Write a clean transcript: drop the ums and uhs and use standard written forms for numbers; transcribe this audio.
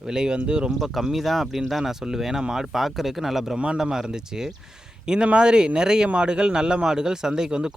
விலை வந்து ரொம்ப கம்மி தான் அப்படின்னு தான் நான் சொல்லுவேன். ஏன்னா மாடு பார்க்குறதுக்கு நல்லா பிரம்மாண்டமாக இருந்துச்சு. இந்த மாதிரி நிறைய மாடுகள், நல்ல மாடுகள் சந்தைக்கு வந்து.